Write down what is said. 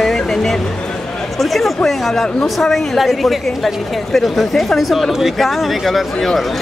Debe tener. ¿Por qué no pueden hablar? No saben el por qué. La dirigencia. Pero ustedes también son perjudicados. Tienen que hablar, señor.